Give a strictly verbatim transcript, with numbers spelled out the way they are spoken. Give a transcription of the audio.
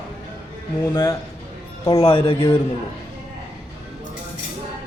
മൂന്ന് തൊള്ളായിരമൊക്കെ വരുന്നുള്ളൂ.